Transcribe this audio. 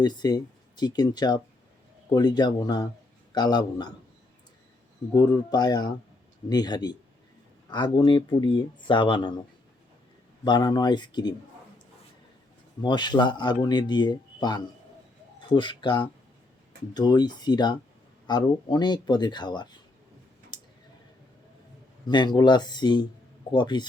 রয়েছে চিকেন চাপ, কলিজা ভুনা, কালা ভুনা, গরুর পায়া নিহারি, আগুনে পুড়িয়ে চা বানানো, বানানো আইসক্রিম, মশলা আগুনে দিয়ে পান, ফুচকা, দই চিড়া, আরও অনেক পদের খাবার, ম্যাঙ্গো লাচ্ছি, কফি।